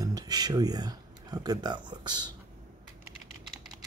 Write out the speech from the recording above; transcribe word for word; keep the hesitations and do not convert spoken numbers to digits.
And show you how good that looks.